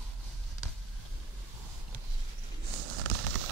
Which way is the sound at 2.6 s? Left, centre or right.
Right.